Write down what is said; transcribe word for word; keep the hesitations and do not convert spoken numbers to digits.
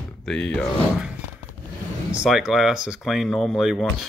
The uh, sight glass is clean. Normally, once